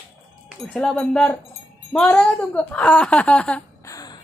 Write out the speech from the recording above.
उछला बंदर मारेगा तुमको।